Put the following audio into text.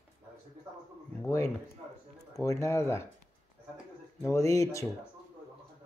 Bueno, pues nada, lo dicho.